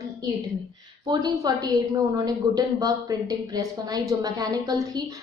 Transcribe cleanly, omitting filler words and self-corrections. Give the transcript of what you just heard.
1448 में उन्होंने Gutenberg printing press बनाई जो मैकेनिकल थी।